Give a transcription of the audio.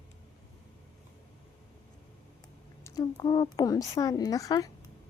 แล้วก็ปุ่มสั่นนะคะ